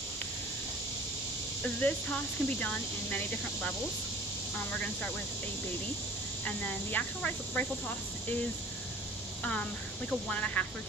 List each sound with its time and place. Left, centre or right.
1.6 s speech: centre
4.7 s speech: centre
6.4 s speech: centre
9.4 s speech: centre